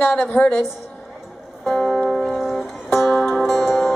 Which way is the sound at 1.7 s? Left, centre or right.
Centre.